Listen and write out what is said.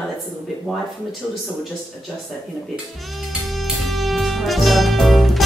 That's a little bit wide for Matilda, so we'll just adjust that in a bit tighter.